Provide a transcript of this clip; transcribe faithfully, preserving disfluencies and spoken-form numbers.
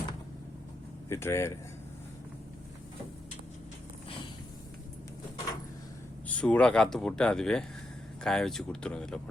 இது ட்ரையரு. சூடாக காற்று போட்டு அதுவே காய வச்சு கொடுத்துரும் இதில்.